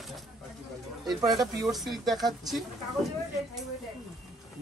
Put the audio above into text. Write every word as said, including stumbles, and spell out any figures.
এরপর একটা pure silk দেখাচ্ছি।